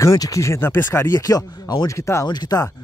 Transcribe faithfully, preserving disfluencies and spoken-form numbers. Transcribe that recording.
Gigante aqui, gente, na pescaria aqui, ó. Aonde que tá? Aonde que tá?